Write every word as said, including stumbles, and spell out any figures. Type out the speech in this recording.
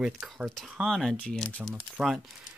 With Kartana G X on the front.